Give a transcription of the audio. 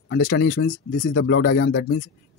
Understanding students, this is the block diagram. That means